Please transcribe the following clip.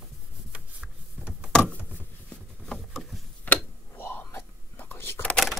うわあ、なんか光ってる。